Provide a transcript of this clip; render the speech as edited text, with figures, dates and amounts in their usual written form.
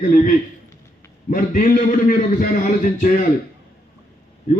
ఇవి. మరి దీనిలో కూడా మీరు ఒకసారి ఆలోచన చేయాలి.